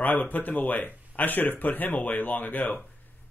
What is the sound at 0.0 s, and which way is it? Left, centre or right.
Speech, left.